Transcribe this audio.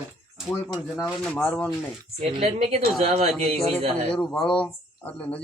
કોઈ પણ જનાવરને મારવાનું નહીં. એટલે જ મેં કીધું જવા દે, ઈ વહી જાય. ક્યારે પણ એરું ભાળો એટલે.